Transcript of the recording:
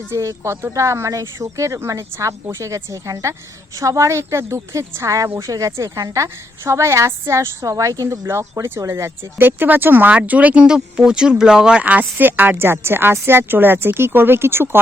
যে কতটা মানে শোকের মানে ছাপ বসে গেছে এখানটা, সবারই একটা দুঃখের ছায়া বসে গেছে এখানটা। সবাই আসছে আর সবাই কিন্তু ব্লগ করে চলে যাচ্ছে। দেখতে পাচ্ছ মাঠ জুড়ে কিন্তু প্রচুর ব্লগার আসছে আর যাচ্ছে, আসছে আর চলে যাচ্ছে। কি করবে কিছু।